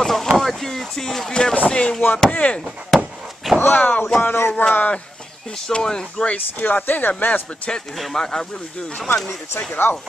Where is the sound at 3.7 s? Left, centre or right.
Left.